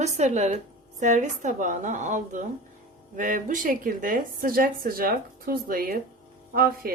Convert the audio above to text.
Mısırları servis tabağına aldım ve bu şekilde sıcak sıcak tuzlayıp afiyet.